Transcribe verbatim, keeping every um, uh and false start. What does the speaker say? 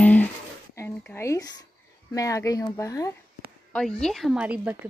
And guys मैं आ गई हूँ बाहर और ये हमारी बकरी।